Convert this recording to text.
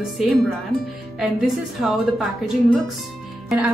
The same brand, and this is how the packaging looks. And I